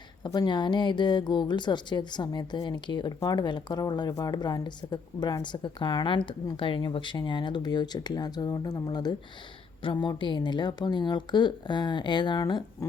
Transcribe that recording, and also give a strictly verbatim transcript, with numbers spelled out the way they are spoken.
അപ്പോൾ ഞാൻ ഇത് ഗൂഗിൾ സെർച്ച് ചെയ്ത സമയത്ത് എനിക്ക് ഒരുപാട് വിലക്കുറവുള്ള ഒരുപാട് ബ്രാൻഡ്സൊക്കെ ബ്രാൻഡ്സൊക്കെ കാണാൻ കഴിഞ്ഞു. പക്ഷേ ഞാനത് ഉപയോഗിച്ചിട്ടില്ലാത്തത് കൊണ്ട് നമ്മളത് പ്രൊമോട്ട് ചെയ്യുന്നില്ല. അപ്പോൾ നിങ്ങൾക്ക് ഏതാണ്.